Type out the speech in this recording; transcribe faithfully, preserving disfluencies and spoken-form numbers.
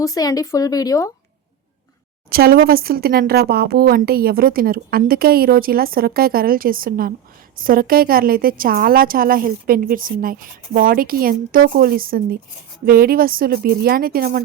చూసేయండి full video. చలువ వస్తువులు తినండిరా బాబు అంటే ఎవరూ తినరు. అందుకే ఈరోజు ఇలా సొరకాయ గారెలు చేస్తున్నాను. సొరకాయ గారెలు అయితే చాలా చాలా హెల్త్ బెనిఫిట్స్ ఉన్నాయి. బాడీకి ఎంతో కూలిస్తుంది. వేడి వస్తువులు బిర్యానీ తినమంటే.